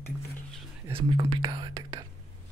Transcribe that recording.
Detectar. Es muy complicado detectar.